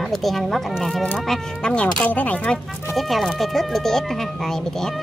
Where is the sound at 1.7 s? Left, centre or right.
Left.